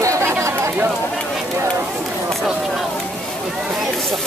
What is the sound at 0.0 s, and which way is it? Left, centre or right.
Chatter, right.